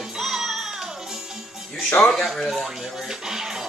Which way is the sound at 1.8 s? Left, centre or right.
Left.